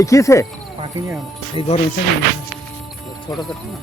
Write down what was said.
কি আছে? পাখি নিয়ে এই গরমে। ছোট ছোট।